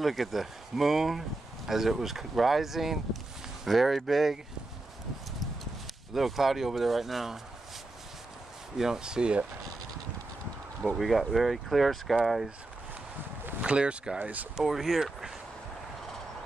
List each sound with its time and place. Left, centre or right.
0.0 s speech: centre
6.1 s speech: centre
8.7 s speech: centre
11.0 s speech: centre
13.6 s speech: right
14.2 s speech: right
14.6 s speech: centre